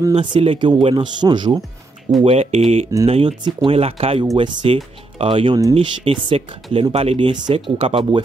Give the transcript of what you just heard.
Nan se lè ke ou wè nan sonj ou, ou wè e nan yon ti kwen lakay ou wè se yon nich ensèk. Lè nou pale de ensèk, ou kapab wè.